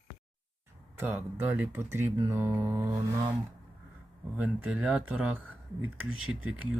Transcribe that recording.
Так, далі потрібно нам в вентиляторах відключити Q.